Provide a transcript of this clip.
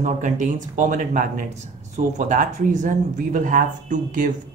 Not contains permanent magnets. So for that reason, we will have to give